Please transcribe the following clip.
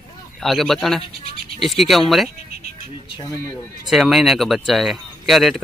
आगे बताना, इसकी क्या उम्र है? 6 महीने का। 6 महीने का बच्चा है। क्या रेट?